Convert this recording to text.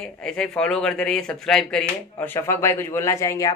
ऐसे ही फॉलो करते रहिए, सब्सक्राइब करिए। और शफक भाई कुछ बोलना चाहेंगे आप?